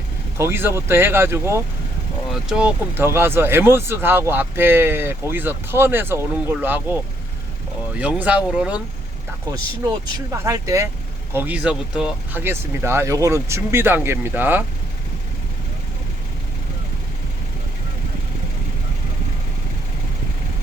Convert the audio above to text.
거기서부터 해가지고 조금 더 가서 에몬스 가고 앞에 거기서 턴해서 오는 걸로 하고, 영상으로는 딱 그 신호 출발할 때 거기서부터 하겠습니다. 요거는 준비 단계입니다.